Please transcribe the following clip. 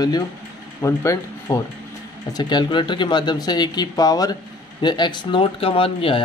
Value 1.4। अच्छा, calculator के माध्यम से ए की पावर ये एक्स नोट का मान क्या है?